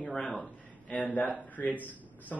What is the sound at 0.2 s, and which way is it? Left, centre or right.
Speech, centre.